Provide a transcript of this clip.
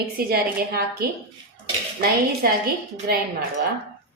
Mixie ಜಾರಿಗೆ ಹಾಕಿ ನೈಸಾಗಿ grind ಮಾಡುವ.